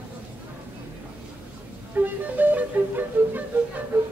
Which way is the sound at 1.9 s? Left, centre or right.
Right.